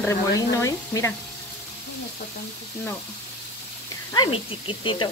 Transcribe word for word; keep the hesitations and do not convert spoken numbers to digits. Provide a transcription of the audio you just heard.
Remolino, ¿eh? Mira. No. Ay, mi chiquitito.